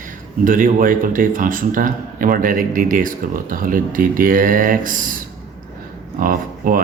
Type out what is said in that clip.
ধরি Y equal to এই ফাংশনটা, এবার ডাইরেক্ট ডিডিএক্স করবো। তাহলে ddx of Y.